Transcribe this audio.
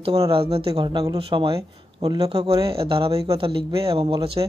গুরুত্বপূর্ণ রাজনৈতিক ঘটনাগুলোর সময় উল্লেখ করে ধারাবাহিকতা লিখবে এবং বলেছে।